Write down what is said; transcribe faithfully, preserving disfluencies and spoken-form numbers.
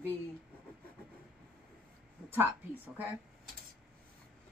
Be the top piece, okay?